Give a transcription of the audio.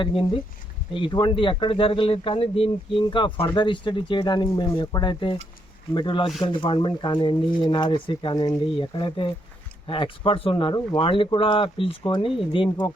జరిగింది. ఇటువంటి ఎక్కడ జరగలేదు. కానీ దీనికి ఇంకా ఫర్దర్ స్టడీ చేయడానికి మేము ఎక్కడైతే మెట్రలాజికల్ డిపార్ట్మెంట్ కానివ్వండి, ఎన్ఆర్ఎస్సి కానివ్వండి, ఎక్కడైతే ఎక్స్పర్ట్స్ ఉన్నారో వాళ్ళని కూడా పిలుచుకొని దీనికి ఒక